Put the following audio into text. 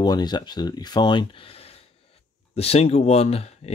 One is absolutely fine. The single one